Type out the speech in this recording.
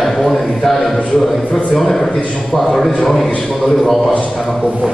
Pone l'Italia in procedura di infrazione perché ci sono quattro regioni che secondo l'Europa si stanno comportando.